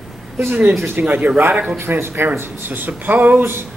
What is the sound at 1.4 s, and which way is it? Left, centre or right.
Speech, right.